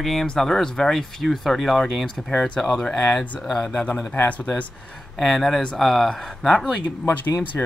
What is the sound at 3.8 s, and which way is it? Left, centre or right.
Speech, left.